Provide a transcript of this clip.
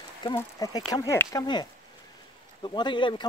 Come on, hey, come here, come here. Look, why don't you let me come?